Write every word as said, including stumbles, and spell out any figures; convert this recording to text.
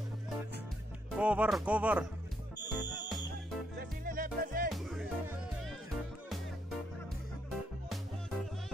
Cover, cover.